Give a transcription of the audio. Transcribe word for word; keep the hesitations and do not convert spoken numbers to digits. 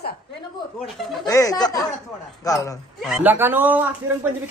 ए गा- घाल. लकानो, असली रंगपंचमी.